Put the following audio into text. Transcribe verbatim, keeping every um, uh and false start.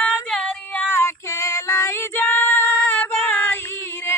जरिया खेलाई जा।